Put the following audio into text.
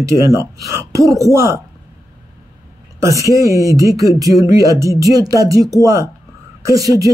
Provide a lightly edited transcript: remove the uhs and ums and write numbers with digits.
21 ans. Pourquoi? Parce qu'il dit que Dieu lui a dit. Dieu t'a dit quoi? Qu'est-ce que Dieu